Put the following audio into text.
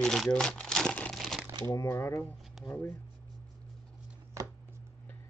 To go for one more auto, are we?